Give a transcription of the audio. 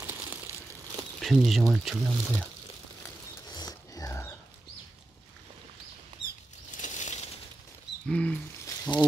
편의점 안쪽이 안 보여. 이야.